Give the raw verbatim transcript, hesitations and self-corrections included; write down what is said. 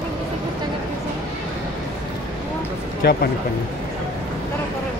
क्या पानी पानी? करो करो।